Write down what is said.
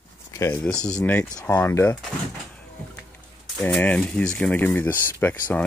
Okay, this is Nate's Honda, and he's going to give me the specs on